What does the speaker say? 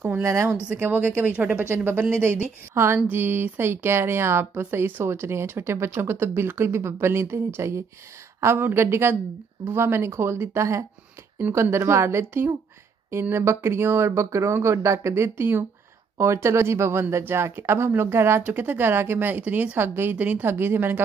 ਸੁਕੂਨ ਲੈਣਾ। ਹੁਣ ਤੁਸੀਂ ਕਹੋਗੇ कि भाई, छोटे बच्चे ने बबल नहीं दे दी। हाँ जी, सही कह रहे हैं आप, सही सोच रहे हैं। छोटे बच्चों को तो बिल्कुल भी बबल नहीं देनी चाहिए। अब गड्डी का ਬੂਹਾ मैंने खोल दिया है, इनको अंदर ਵਾੜ लेती हूँ, इन बकरियों और बकरों को ढक देती हूँ और चलो जी बाबू अंदर जाके। अब हम लोग घर आ चुके थे। घर आके मैं इतनी थक गई, इतनी थक गई थी, मैंने कहा।